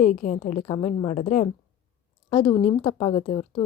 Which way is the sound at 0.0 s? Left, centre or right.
Left.